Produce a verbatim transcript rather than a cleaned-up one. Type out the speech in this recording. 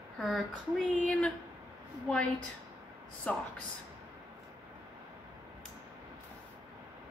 Her clean white socks.